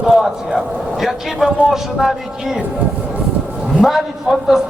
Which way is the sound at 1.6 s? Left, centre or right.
Centre.